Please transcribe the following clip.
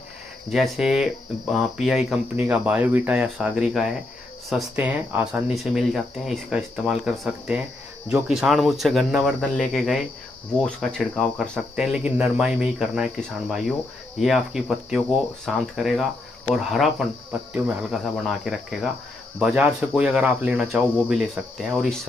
जैसे PI company का बायोवीटा या सागरिका है, सस्ते हैं, आसानी से मिल जाते हैं, इसका इस्तेमाल कर सकते हैं। जो किसान मुझसे गन्ना वर्धन लेके गए वो उसका छिड़काव कर सकते हैं, लेकिन नरमाई में ही करना है किसान भाइयों। ये आपकी पत्तियों को शांत करेगा और हरापन पत्तियों में हल्का सा बना के रखेगा। बाजार से कोई अगर आप लेना चाहो वो भी ले सकते हैं। और इस